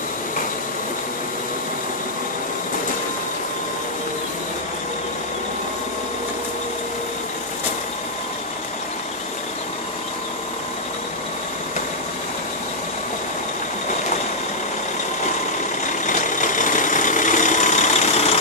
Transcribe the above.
(no speech)